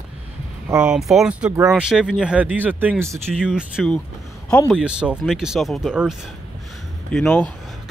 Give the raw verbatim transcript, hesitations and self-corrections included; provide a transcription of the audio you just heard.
Um, falling to the ground, shaving your head. These are things that you use to humble yourself, make yourself of the earth, you know.